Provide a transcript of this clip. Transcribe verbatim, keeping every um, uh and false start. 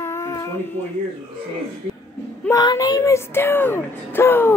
In twenty-four years with the same My name is Two. Two.